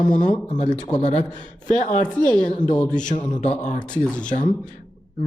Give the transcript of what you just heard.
Onu analitik olarak. F artı y yönünde olduğu için onu da artı yazacağım.